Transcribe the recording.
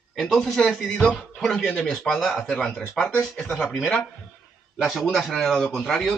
Entonces he decidido, por el bien de mi espalda, hacerla en tres partes. Esta es la primera, la segunda será en el lado contrario.